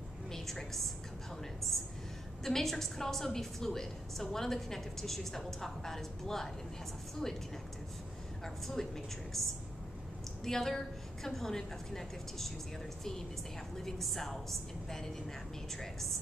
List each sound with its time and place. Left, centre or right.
0.3 s a woman's voice: centre
8.6 s a woman's voice: centre
13.7 s a woman's voice: centre